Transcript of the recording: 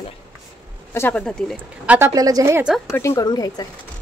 अशा पद्धतीने. आता आपल्याला जे आहे याचं कटिंग करून घ्यायचं आहे.